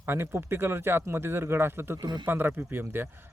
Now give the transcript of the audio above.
आणि पोपटी कलरच्या आतमध्ये जर घड असलं तर तुम्ही 15 ppm द्या.